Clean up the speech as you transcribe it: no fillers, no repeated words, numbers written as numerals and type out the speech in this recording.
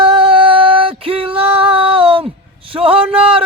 দেখিলাম সোনার।